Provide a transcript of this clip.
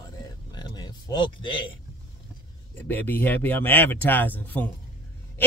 That, man, fuck that. They better be happy I'm advertising for them.